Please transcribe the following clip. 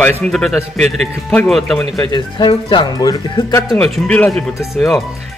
말씀드렸다시피 애들이 급하게 왔다 보니까 이제 사육장 뭐 이렇게 흙 같은 걸 준비를 하지 못했어요.